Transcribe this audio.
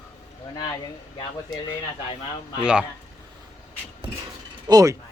ตัวหน้ายังยางเปอร์เซ็นต์เลยนะใส่มาใหม่ เหรอ นะ โอ้ย